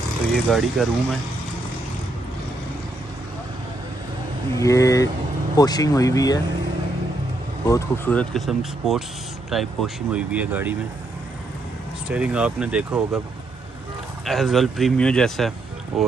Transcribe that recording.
तो ये गाड़ी का रूम है, ये पोशिंग हुई हुई है, बहुत खूबसूरत किस्म sports type poshing हुई हुई है गाड़ी में। स्टीयरिंग आपने देखा होगा एज वेल प्रीमियो जैसा है। और